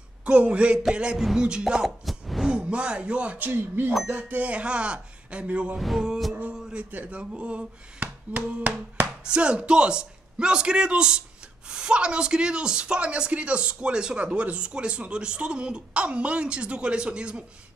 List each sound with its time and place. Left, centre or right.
0.2 s speech: right
1.1 s music: centre
1.4 s speech: centre
2.0 s a sound: centre
2.5 s speech: centre; by 3.9 s right
4.1 s speech: right
5.8 s music: centre
6.5 s a sound: centre
6.9 s speech: right